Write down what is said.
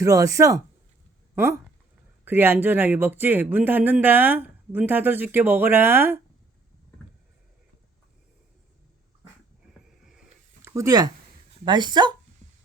들어왔어? 어? 그래 안전하게 먹지? 문 닫는다. 문 닫아줄게. 먹어라. 어디야? 맛있어?